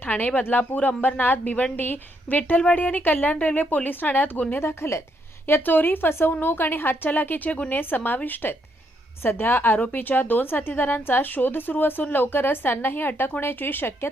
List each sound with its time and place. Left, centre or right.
0.0 s speech: left
0.5 s a woman's voice: left
0.8 s a woman's voice: left
4.5 s speech: left
5.5 s a woman's voice: left
7.1 s a woman's voice: left